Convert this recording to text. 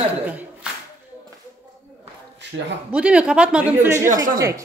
Nerede? Işığı yakak. Bu değil mi? Kapatmadığım sürece Yenge, ışığı yaksana. çekecek.